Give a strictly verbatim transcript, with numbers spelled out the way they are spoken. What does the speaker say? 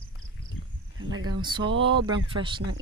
Talagang sobrang fresh ng